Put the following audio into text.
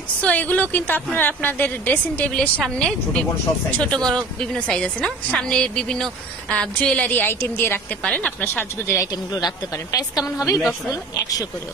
So এগুলো কিন্তু আপনারা আপনাদের ড্রেসিং টেবিলের সামনে ছোট বড় বিভিন্ন সাইজ আছে না, সামনে বিভিন্ন জুয়েলারি আইটেম দিয়ে রাখতে পারেন, আপনার সাজগোজের আইটেমগুলো রাখতে পারেন। প্রাইস কেমন হবে এই বক্সগুলো? 100 করে।